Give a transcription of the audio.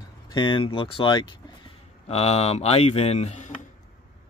Pin looks like. I even